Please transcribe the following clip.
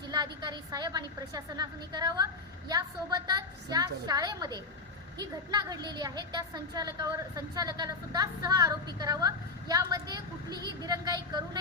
जिल्हाधिकारी साहेब आणि प्रशासनाने करावं. यासोबतच ज्या शाळेमध्ये ही घटना घडलेली आहे त्या संचालकाला सुद्धा सह आरोपी करावं. यामध्ये कुठलीही दिरंगाई करू नये.